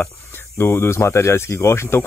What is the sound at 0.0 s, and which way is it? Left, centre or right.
Speech, left.